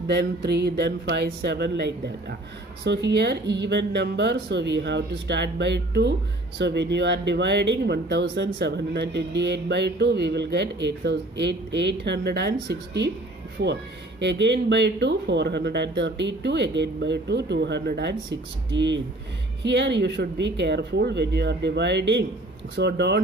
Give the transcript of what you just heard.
Then 3, then 5, 7, like that. So here even number, so we have to start by 2. So when you are dividing 1728 by 2, we will get 864. Again by 2, 432. Again by 2, 216. Here you should be careful when you are dividing. So don't